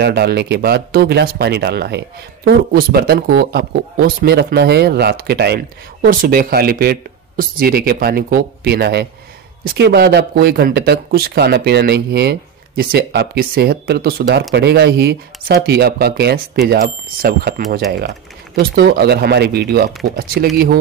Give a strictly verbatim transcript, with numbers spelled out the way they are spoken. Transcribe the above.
डालने के बाद दो गिलास पानी डालना है और उस बर्तन को आपको ओस में रखना है रात के टाइम, और सुबह खाली पेट उस जीरे के पानी को पीना है। इसके बाद आपको एक घंटे तक कुछ खाना पीना नहीं है, जिससे आपकी सेहत पर तो सुधार पड़ेगा ही, साथ ही आपका गैस तेजाब सब खत्म हो जाएगा। दोस्तों, अगर हमारी वीडियो आपको अच्छी लगी हो।